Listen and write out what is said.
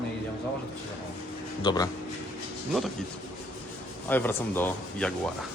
Ją założę, to ci zawołam. Dobra. No to git. A ja wracam do Jaguara.